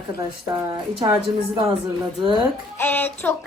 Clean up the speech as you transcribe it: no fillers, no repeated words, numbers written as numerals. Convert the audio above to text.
Arkadaşlar, iç harcımızı da hazırladık. Evet, çok.